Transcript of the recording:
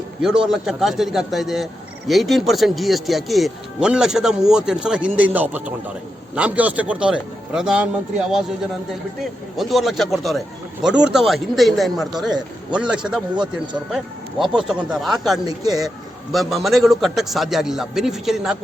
7.5 lakh cost ಎದಕ್ಕೆ ಆಗ್ತಾ ಇದೆ? 18% GST ಹಾಕಿ 1,38,000 ಹಿಂದೆಯಿಂದ ವಾಪಸ್ ತೊಗೊಳ್ತಾವ್ರೆ. ನಾಮಕೆ ವ್ಯವಸ್ಥೆ ಕೊಡ್ತಾವ್ರೆ. ಪ್ರಧಾನ ಮಂತ್ರಿ ಆವಾಸ್ ಯೋಜನೆ ಅಂತ ಹೇಳ್ಬಿಟ್ಟು 1.5 ಲಕ್ಷ ಕೊಡ್ತಾವ್ರೆ. ಬಡವ್ರ ತವ ಹಿಂದೆಯಿಂದ ಏನು ಮಾಡ್ತಾವ್ರೆ, 1,38,000 ರೂಪಾಯಿ ವಾಪಸ್ ತೊಗೊತಾರೆ. ಆ ಕಾರಣಕ್ಕೆ ಮನೆಗಳು ಕಟ್ಟಕ್ಕೆ ಸಾಧ್ಯ ಆಗಲಿಲ್ಲ. ಬೆನಿಫಿಷರಿ 4.